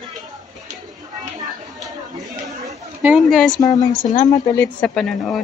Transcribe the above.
Ayan guys, maraming salamat ulit sa panonood.